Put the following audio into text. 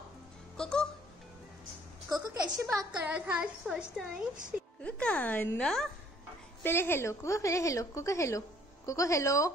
Coco, Coco कैसे बात कर रहा था आज फर्स्ट टाइम? कान्हा पहले हेलो कोको, पहले hello cocoa, hello cocoa, hello.